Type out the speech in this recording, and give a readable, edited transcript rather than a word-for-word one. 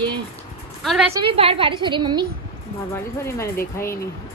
और वैसे भी बाहर बारिश हो रही है मम्मी। बाहर बारिश हो रही है, मैंने देखा ही नहीं।